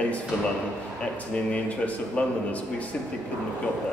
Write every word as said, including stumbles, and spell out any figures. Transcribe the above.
Case for London, acting in the interests of Londoners. We simply couldn't have got that.